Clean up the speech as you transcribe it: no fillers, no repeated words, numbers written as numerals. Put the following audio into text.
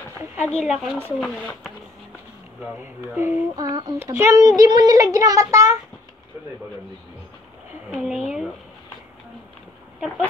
Agila kong sunod. Ang tabak. Siyem, hindi mo nilagyan ng mata. Ano yan? Tapos.